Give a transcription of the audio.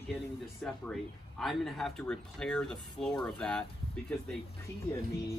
Beginning to separate. I'm gonna have to repair the floor of that because they pee in me.